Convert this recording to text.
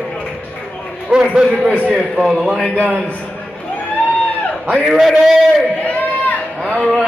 All right, special request here for the line dance. Are you ready? Yeah! All right.